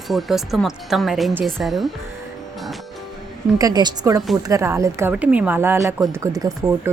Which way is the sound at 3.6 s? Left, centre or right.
Centre.